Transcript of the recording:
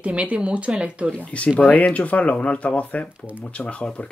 Te mete mucho en la historia. Y si podéis enchufarlo a unos altavoces, pues mucho mejor, porque